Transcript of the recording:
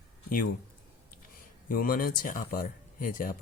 You, you মানে হচ্ছে আপার, এই যে আপার।